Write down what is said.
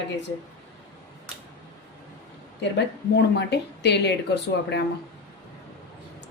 લાગે છે. ત્યારબાદ મોણ માટે તેલ એડ કરશું આપણે આમાં.